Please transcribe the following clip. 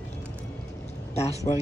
Bath rug.